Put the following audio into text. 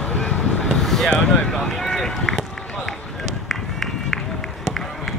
Yeah, I know, but I mean, is it?